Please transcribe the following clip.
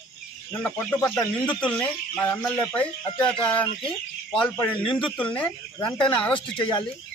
నిన్న పట్టుబడ్డ నిందితుల్ని, మా ఎమ్మెల్యేపై అత్యాచారానికి పాల్పడిన నిందితుల్ని వెంటనే అరెస్ట్ చేయాలి.